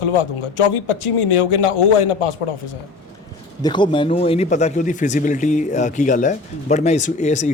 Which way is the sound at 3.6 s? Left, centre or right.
Centre.